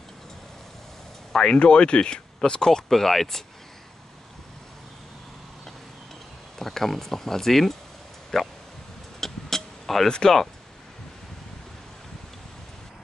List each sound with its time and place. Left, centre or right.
1.3 s speech: left
1.6 s speech: left
2.9 s speech: centre
6.6 s speech: centre
9.2 s vehicle: centre
10.0 s speech: left